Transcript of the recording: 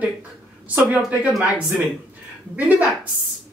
So we have taken maximin. Minimax.